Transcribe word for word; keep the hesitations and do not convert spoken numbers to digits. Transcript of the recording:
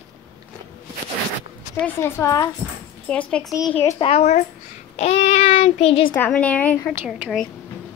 Here's Nisswa, here's Pixie, here's Power, and Paige is dominating her territory.